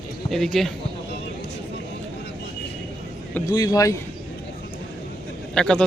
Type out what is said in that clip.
এদিকে দুই ভাই একাদশ।